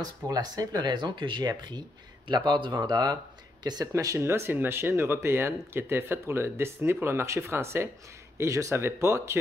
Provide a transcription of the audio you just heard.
Pour la simple raison que j'ai appris de la part du vendeur que cette machine-là, c'est une machine européenne qui était faite destinée pour le marché français et je ne savais pas.